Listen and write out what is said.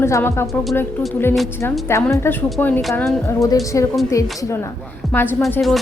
জামা কাপড়গুলো একটু তুলে নিচ্ছিলাম, তেমন একটা শুকোয়নি কারণ রোদের সেরকম তেজ ছিল না, মাঝে মাঝে রোদ।